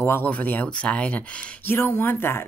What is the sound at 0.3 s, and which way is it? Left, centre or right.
Speech, left.